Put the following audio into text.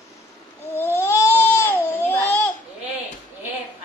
ए. ए.